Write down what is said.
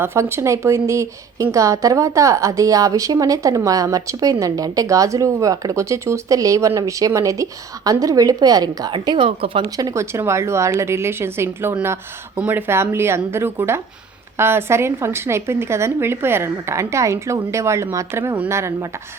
Function అయిపోయింది. ఇంకా తర్వాత అది ఆ విషయం అనేది తను మర్చిపోయిందండి. అంటే గాజులు అక్కడికి వచ్చి చూస్తే లేవన్న విషయం అనేది అందరూ వెళ్ళిపోయారు. ఇంకా అంటే ఒక ఫంక్షన్కి వచ్చిన వాళ్ళు, వాళ్ళ రిలేషన్స్, ఇంట్లో ఉన్న ఉమ్మడి ఫ్యామిలీ అందరూ కూడా సరైన ఫంక్షన్ అయిపోయింది కదా అని వెళ్ళిపోయారనమాట. అంటే ఆ ఇంట్లో ఉండేవాళ్ళు మాత్రమే ఉన్నారనమాట.